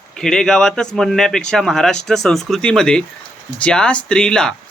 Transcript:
खेडेगावातच म्हणण्यापेक्षा महाराष्ट्र संस्कृतीमध्ये ज्या स्त्रीला.